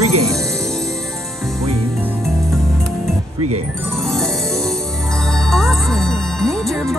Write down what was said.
Free game. Queen. Free game. Awesome. Major.